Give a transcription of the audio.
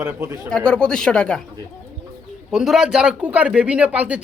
একবার 2500 টাকা। বন্ধুরা, যারা কুকার বেবি নিয়ে পালতে।